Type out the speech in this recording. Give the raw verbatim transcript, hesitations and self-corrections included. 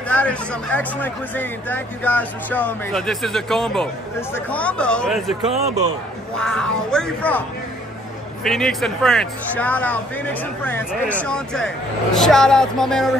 That is some excellent cuisine. Thank you guys for showing me. So this is a combo. This is the combo. That's a combo. Wow. Where are you from? Phoenix and France. Shout out Phoenix and France. Yeah. Enchanté. Shout out to my man over